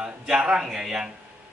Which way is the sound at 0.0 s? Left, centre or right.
Centre.